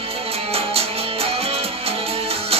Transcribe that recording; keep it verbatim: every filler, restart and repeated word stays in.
(no speech)